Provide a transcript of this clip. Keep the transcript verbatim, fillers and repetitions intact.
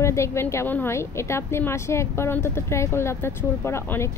দেখবেন কেমন হয়। এটা আপনি মাসে একবার অন্তত ট্রাই করলে আপনার চুল পড়া অনেকটা।